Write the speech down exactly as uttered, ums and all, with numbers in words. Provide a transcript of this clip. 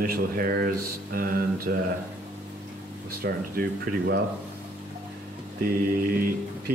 Initial hairs and uh, was starting to do pretty well. The